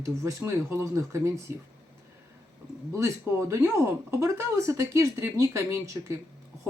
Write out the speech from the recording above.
Восьми головних камінців. Близько до нього оберталися такі ж дрібні камінчики.